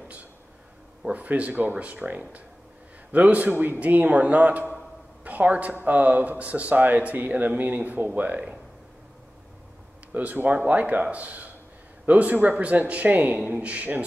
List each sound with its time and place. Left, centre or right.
1.0 s speech: right
10.1 s speech: right